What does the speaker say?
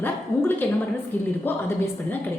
உங்களுக்கு என்ன மாதிரியான ஸ்கில் இருக்கோ அதை பேஸ் பண்ணி தான் கிடைக்கும்.